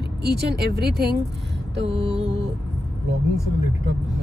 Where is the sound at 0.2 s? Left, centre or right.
Right.